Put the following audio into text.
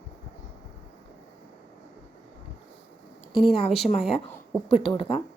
ഇനി ഇതിനാവശ്യമായ ഉപ്പിട്ട് കൊടുക്കാം.